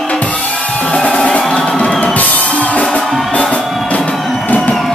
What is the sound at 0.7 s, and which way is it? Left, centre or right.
Music, left.